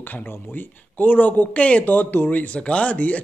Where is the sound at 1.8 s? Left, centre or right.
Left.